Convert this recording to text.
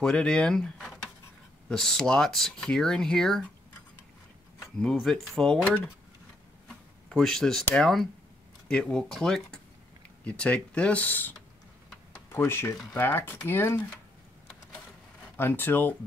Put it in the slots here and here, move it forward, push this down, it will click. You take this, push it back in until